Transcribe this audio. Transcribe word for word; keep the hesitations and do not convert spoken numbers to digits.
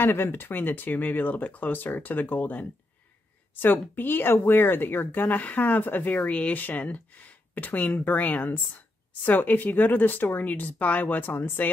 Kind of in between the two, maybe a little bit closer to the golden. So be aware that you're gonna have a variation between brands. So if you go to the store and you just buy what's on sale,